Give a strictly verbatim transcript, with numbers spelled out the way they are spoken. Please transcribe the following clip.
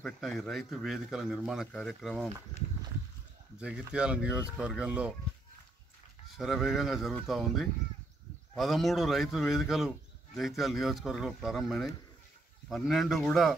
పెట్టిన ఈ రైతు వేదికల నిర్మాణ కార్యక్రమం జగిత్యాల నియోజకవర్గంలో శరవేగంగా జరుగుతూ ఉంది. పదమూడు రైతు వేదికలు జగిత్యాల నియోజకవర్గంలో ప్రారంభమైనాయి. పన్నెండు కూడా.